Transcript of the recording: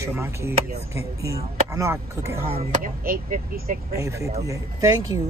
Sure my kids can eat. I know I cook at home, y'all. Yep, 8:56. 8:58. Thank you.